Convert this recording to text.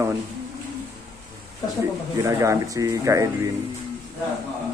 Noon, ginagamit si Ka Edwin.